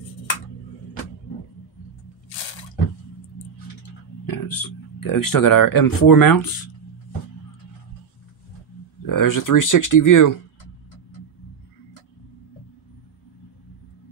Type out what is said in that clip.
We still got our M4 mounts. There's a 360 view.